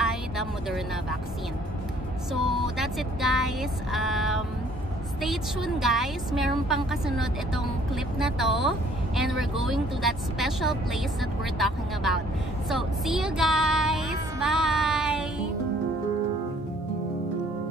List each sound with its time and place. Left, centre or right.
0.0 s vehicle: centre
2.3 s a woman's voice: centre
12.6 s a sound: centre